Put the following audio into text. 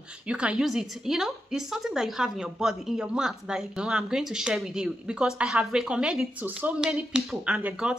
You can use it, you know, it's something that you have in your body, in your mouth, that, you know, I'm going to share with you because I have recommended it to so many people and they got